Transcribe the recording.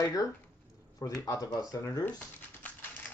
For the Ottawa Senators.